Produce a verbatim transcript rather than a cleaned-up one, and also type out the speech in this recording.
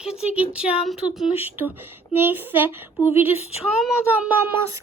Markete gideceğim tutmuştu. Neyse, bu virüs çalmadan ben maske